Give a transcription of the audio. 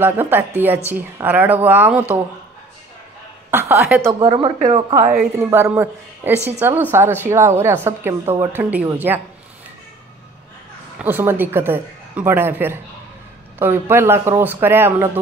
लागत ताती अच्छी। और अड़ै वो आऊँ तो आए तो गर्म, और फिर वो खाए इतनी बार में एसी चलो, सारा सीला हो रहा सबके में, तो वो ठंडी हो जा, उसमें दिक्कत बणे फिर। तो अभी पहला क्रॉस करया हमने।